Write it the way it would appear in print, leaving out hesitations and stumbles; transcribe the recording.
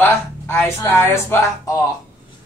Ba? Ayos na ayos ba? Oh.